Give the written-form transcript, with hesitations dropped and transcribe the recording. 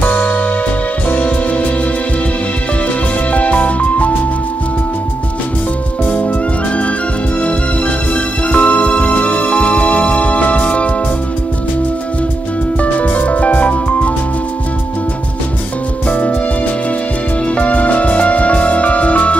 (no speech)